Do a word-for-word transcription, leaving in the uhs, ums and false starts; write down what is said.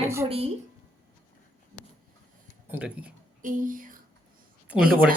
ঘড়ি। এটা কি? এই উল্টো পড়েছে।